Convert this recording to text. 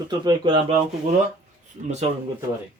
সূত্র প্রয়োগ করে আমরা অঙ্কগুলো সলভ করতে পারি।